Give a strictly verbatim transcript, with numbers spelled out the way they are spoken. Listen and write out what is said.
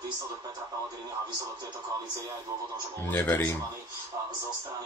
Výsledok Petra Pellegriniho a výsledok tejto koalície je aj dôvodom, že bol Neverím. Zo strany.